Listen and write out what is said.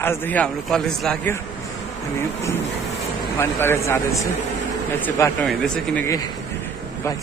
आजदेखि हाम्रो कलेज लाग्यो अनि म कलेज जाँदैछु। यहाँ चाहिँ बाटोमा हिँड्दैछु किनकि बाइक।